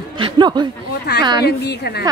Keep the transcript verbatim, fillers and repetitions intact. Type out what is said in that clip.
ฐานดอก โอ้ฐานก็ยังดีขนาด